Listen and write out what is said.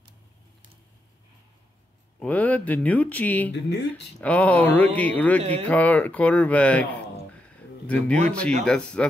What? DiNucci? DiNucci. Oh, rookie quarterback. Oh. DiNucci. That's